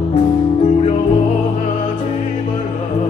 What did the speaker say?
두려워하지 말라.